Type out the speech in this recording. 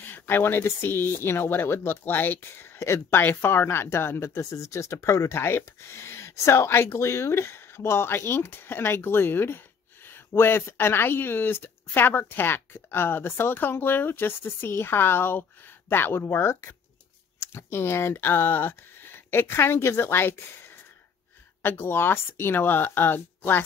I wanted to see, you know, what it would look like. It's by far not done, but this is just a prototype. So I glued, well, I inked and I glued with, and I used Fabri-Tac, the silicone glue, just to see how that would work. And it kind of gives it like a gloss, you know, a glass.